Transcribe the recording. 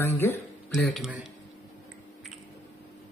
आएंगे प्लेट में।